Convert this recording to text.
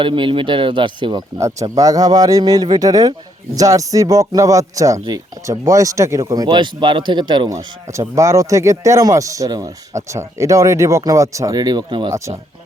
মিলমিটারের jersey বকনা। আচ্ছা, বাঘাবাড়ি milk ভিটারের jersey বকনা বাচ্চা। জি। আচ্ছা, বয়সটা কিরকম এটা? বয়স 12 থেকে 13 মাস। আচ্ছা, 12 থেকে 13 মাস। 13 মাস। আচ্ছা, এটা রেডি বকনা বাচ্চা। রেডি বকনা বাচ্চা। আচ্ছা।